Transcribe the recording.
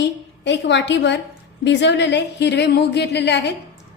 एक वाटीभर भिजवलेले हिरवे मूग घेतलेले आहेत.